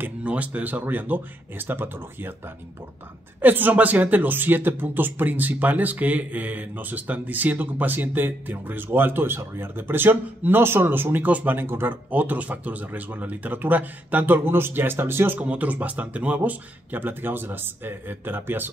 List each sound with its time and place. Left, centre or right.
0.0 s speech: right
15.4 s speech: right